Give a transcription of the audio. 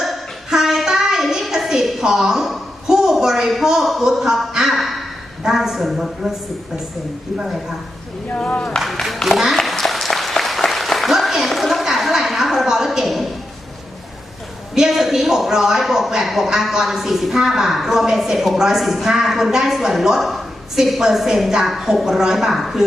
ภายใต้ลิขสิทธิ์ของผู้บริโภค Good Top Up ได้ส่วนลดด้วย 10%คิดว่าไงคะ ดีไหม รถเก๋งคุณต้องจ่ายเท่าไหร่คะพรบรถเก๋ง เบี้ยสุทธิ600 บวก VAT บวกอากรอีก45 บาท รวมเป็นเสร็จ645 คุณได้ส่วนลด 10%จาก 600 บาทคือ